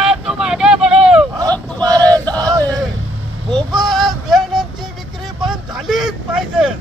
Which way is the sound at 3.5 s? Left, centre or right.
Centre.